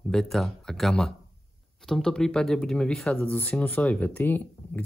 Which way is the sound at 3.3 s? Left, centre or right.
Left.